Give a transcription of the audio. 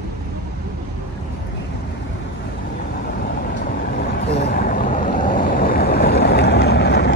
โอเค